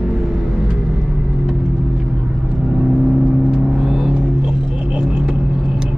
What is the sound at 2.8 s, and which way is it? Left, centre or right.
Vehicle, centre.